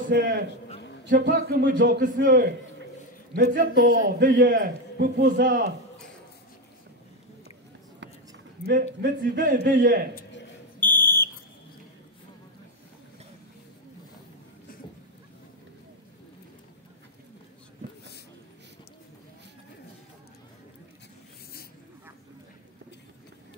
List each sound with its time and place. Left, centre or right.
0.1 s a man's voice: right
8.6 s a man's voice: right
10.8 s fire alarm: centre